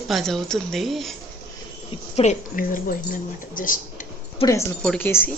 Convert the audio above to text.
10 అవుతుంది, ఇప్పుడే నిద్రపోయిందనమాట. జస్ట్ ఇప్పుడే అసలు పొడికేసి.